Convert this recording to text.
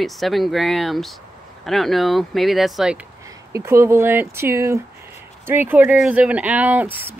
7 grams. I don't know, maybe that's like equivalent to 3/4 of an ounce.